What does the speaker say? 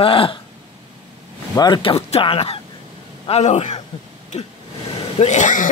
Ah! Porca puttana! Allora.